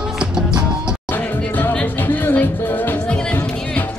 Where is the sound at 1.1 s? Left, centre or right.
Left.